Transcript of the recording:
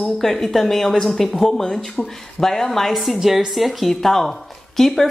E também ao mesmo tempo romântico, vai amar esse jersey aqui, tá, ó. Que